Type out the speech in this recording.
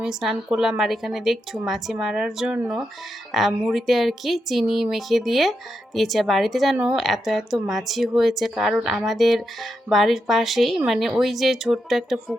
আমি স্নান করলাম। আর এখানে দেখছো মাছি মারার জন্য মুড়িতে আর কি চিনি মেখে দিয়ে দিয়েছে। বাড়িতে যেন এত এত মাছি হয়েছে, কারণ আমাদের বাড়ির পাশেই মানে ওই যে ছোট্ট একটা।